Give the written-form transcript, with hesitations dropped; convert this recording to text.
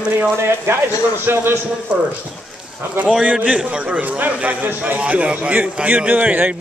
On that, guys, we're going to sell this one first. Well, you do. You do anything.